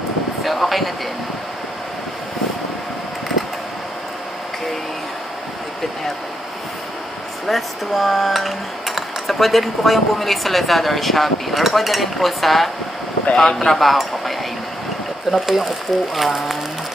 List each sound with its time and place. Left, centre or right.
0.4 s a sound: centre
7.4 s dishes: centre
13.3 s speech: left
13.7 s dishes: centre
15.3 s speech: centre